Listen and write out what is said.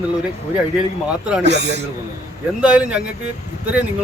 എന്നുള്ള ഒരു ഐഡിയയിലേക്ക് മാത്രമാണ് ഈ അധികാരികൾ പോകുന്നത്. എന്തായാലും ഞങ്ങൾക്ക് ഇത്രയും നിങ്ങൾ.